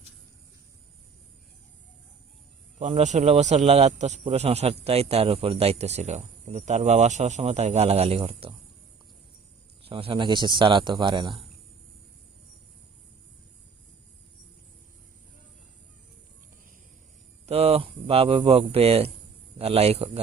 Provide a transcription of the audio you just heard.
15-16 বছর লাগাত তো পুরো সংসারটাই তার উপর দায়িত্ব ছিল, কিন্তু তার বাবা সবসময় তাকে গালাগালি করতো, সংসার নাকি সে চালাতে পারে না। তো বাবা বকবে,